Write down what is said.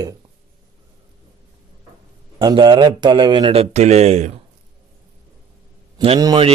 அந்த அறத்தலைவனிடத்திலே நன்மொழி.